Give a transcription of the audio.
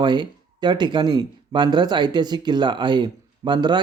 आहे. त्या ठिकाणी बांद्राचा ऐतिहासिक किल्ला आहे. बांद्रा.